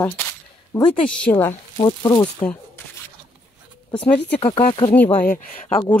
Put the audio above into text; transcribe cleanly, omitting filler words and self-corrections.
Вытащила вот просто. Посмотрите, какая корневая. Огурчик.